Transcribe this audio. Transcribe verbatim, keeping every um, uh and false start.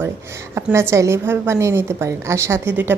আপনারা চাইলে এভাবে বানিয়ে নিতে পারেন। আর সাথে দুইটা।